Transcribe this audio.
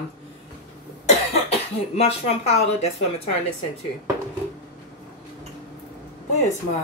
Mushroom powder. That's what I'm gonna turn this into. Where's my